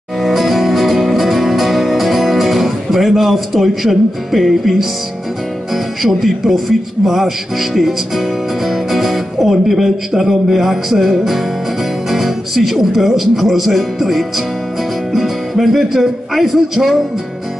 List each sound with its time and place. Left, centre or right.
0.2 s music: centre
6.0 s speech: centre
7.1 s music: centre
12.1 s speech: centre
15.1 s music: centre